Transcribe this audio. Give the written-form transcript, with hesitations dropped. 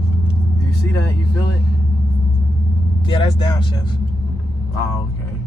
You see that? You feel it? Yeah, that's downshift. Oh, okay.